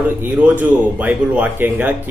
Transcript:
ఈరోజు బైబిల్ వాక్యంగా.